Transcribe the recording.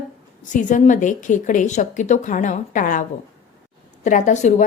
सीझनमध्ये खेकडे शक्यतो खाणं टाळावं. तर आता सुरुवात.